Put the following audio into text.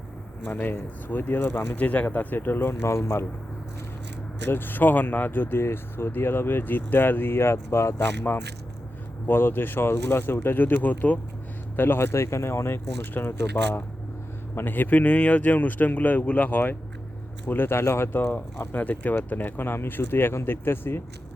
মানে সৌদি আরব আমি যে জায়গাতে আছি এটা হলো নর্মাল, এটা শহর না। যদি সৌদি আরবে জিদ্দা, রিয়াদ বা দাম্মাম বড় যে শহরগুলো আছে ওটা যদি হতো তাহলে হয়তো এখানে অনেক অনুষ্ঠান হতো, বা মানে happy new year যে অনুষ্ঠানগুলো ওগুলো হয় হলে তাহলে হয়তো আপনারা দেখতে পারতেন। এখন আমি শুধু এখন দেখতেছি।